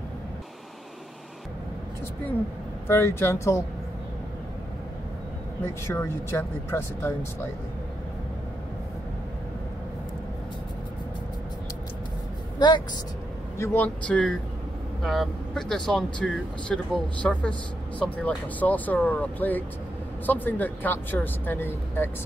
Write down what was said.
Just being very gentle. Make sure you gently press it down slightly. Next, you want to put this onto a suitable surface, something like a saucer or a plate, something that captures any excess.